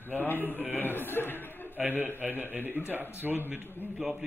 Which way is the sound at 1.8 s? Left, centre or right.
Right.